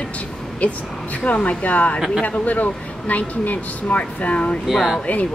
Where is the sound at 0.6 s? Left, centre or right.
Left.